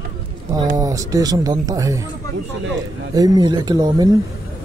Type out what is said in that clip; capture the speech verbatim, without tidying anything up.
A station don ta he. Ei mi le kilomin.